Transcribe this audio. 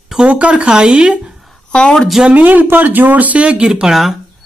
ठोकर खाई और जमीन पर जोर से गिर पड़ा।